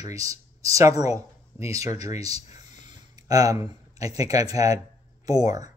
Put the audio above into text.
Several knee surgeries. I think I've had 4.